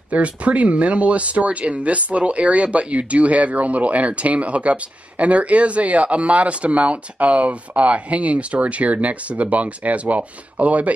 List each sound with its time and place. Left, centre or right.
0.1 s speech: right